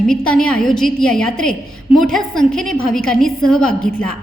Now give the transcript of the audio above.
निमित्ताने आयोजित या यात्रेत मोठ्या संख्येने भाविकांनी सहभाग घेतला.